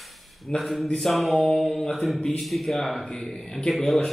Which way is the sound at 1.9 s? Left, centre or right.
Centre.